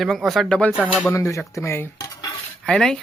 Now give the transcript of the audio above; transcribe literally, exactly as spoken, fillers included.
मग असा डबल चांगला बनवून देऊ शकते माझी आई, आहे नाही?